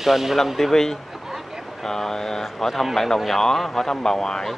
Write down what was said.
Kênh 15 TV hỏi thăm bạn đồng nhỏ, hỏi thăm bà ngoại.